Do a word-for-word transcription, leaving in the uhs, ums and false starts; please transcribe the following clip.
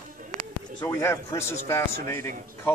So we have Chris's fascinating color.